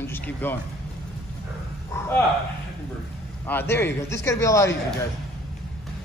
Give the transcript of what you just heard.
And just keep going. I can breathe. All right, there you go. This is gonna be a lot easier, guys.